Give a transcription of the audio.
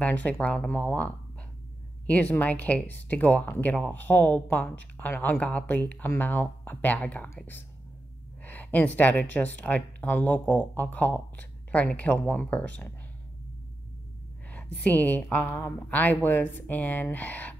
Eventually round them all up. Using my case to go out and get a whole bunch, an ungodly amount of bad guys, instead of just a local occult trying to kill one person. See, I was in